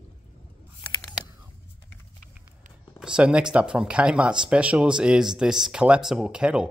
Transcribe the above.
So next up from Kmart Specials is this collapsible kettle.